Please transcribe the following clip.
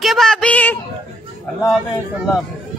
के भाभी। अल्लाह हाफिज, अल्लाह हाफिज।